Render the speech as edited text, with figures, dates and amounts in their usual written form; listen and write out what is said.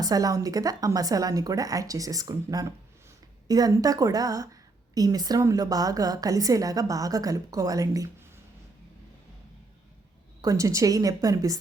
మసాలా ఉంది కదా, ఆ మసాలాని కూడా యాడ్ చేసేసుకుంటున్నాను. ఇదంతా కూడా ఈ మిశ్రమంలో బాగా కలిసేలాగా బాగా కలుపుకోవాలండి. కొంచెం చెయ్యి నొప్పి అనిపిస్తుంది.